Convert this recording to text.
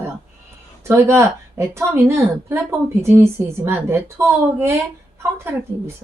저희가 애터미는 플랫폼 비즈니스이지만 네트워크의 형태를 띠고 있어요.